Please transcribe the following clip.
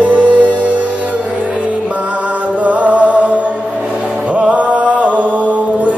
Carry my love away.